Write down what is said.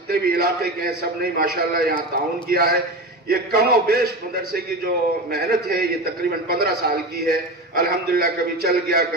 जितने भी इलाके के हैं सब ने माशाअल्लाह यहाँ ताउन किया है। ये कम और बेश मदरसे की जो मेहनत है ये तकरीबन 15 साल की है। अल्हम्दुलिल्लाह कभी चल गया।